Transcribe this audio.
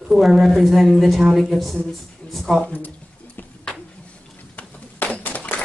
Who are representing the town of Gibsons in Scotland.